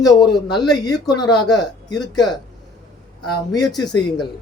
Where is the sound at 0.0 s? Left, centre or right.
Centre.